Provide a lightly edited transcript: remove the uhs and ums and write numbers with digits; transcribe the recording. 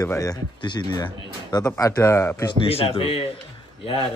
Ya Pak ya, di sini ya. Tetap ada bisnis itu. Ya.